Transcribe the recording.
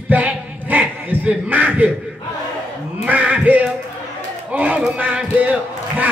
That hat. It said, my help, my help, all of my help.